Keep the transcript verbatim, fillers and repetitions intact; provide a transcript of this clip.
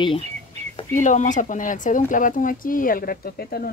Y lo vamos a poner al sedum clavatum aquí y al graptopetalum.